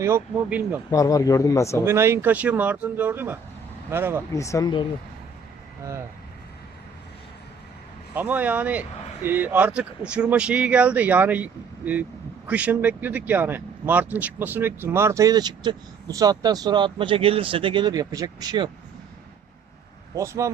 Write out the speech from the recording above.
Yok mu bilmiyorum. Var var, gördüm ben sabah. Bugün ayın kaçı? Mart'ın 4'ü mü? Merhaba. Nisan'ın 4'ü. He. Ama yani artık uçurma şeyi geldi. Yani kışın bekledik yani. Mart'ın çıkmasını bekledik. Mart ayı da çıktı. Bu saatten sonra atmaca gelirse de gelir. Yapacak bir şey yok. Osman.